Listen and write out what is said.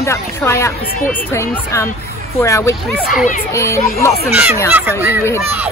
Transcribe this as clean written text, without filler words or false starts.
Up to try out for sports teams for our weekly sports, and lots of missing out. So we had